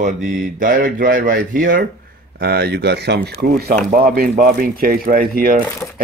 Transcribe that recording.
For the direct drive right here, you got some screws, some bobbin case right here.